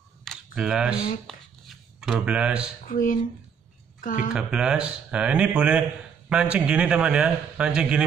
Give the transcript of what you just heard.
11, 12, Queen K 13. Nah, ini boleh mancing gini teman ya. Mancing gini.